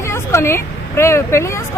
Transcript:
చేసుకొని పెళ్లి చేసుకొని.